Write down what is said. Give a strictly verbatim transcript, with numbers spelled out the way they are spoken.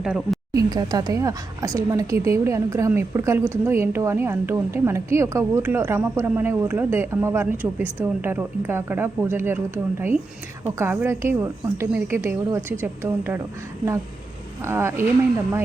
ఉంటారు. ఇంకా తాతయ్య అసలు మనకి దేవుడి అనుగ్రహం ఎప్పుడు కలుగుతుందో ఏంటో అని అంటూ ఉంటే మనకి ఒక ఊర్లో రామాపురం అనే ఊర్లో దే అమ్మవారిని చూపిస్తూ ఉంటారు. ఇంకా అక్కడ పూజలు జరుగుతూ ఉంటాయి. ఒక ఆవిడకి ఒంటి మీదకి దేవుడు వచ్చి చెప్తూ ఉంటాడు, నాకు ఏమైందమ్మా?